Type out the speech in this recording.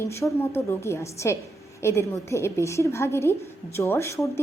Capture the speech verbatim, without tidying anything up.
তিনশোর মতো রোগী আসছে। এদের মধ্যে বেশিরভাগেরই জ্বর, সর্দি।